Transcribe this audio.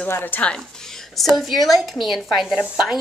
A lot of time. So if you're like me and find that a